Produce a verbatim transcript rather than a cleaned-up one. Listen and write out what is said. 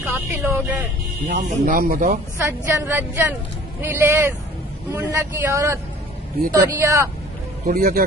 काफी लोग हैं। नाम बताओ। सज्जन, रज्जन, नीलेश, मुन्ना की औरत, ये क्या तोरिया। तोड़िया क्या?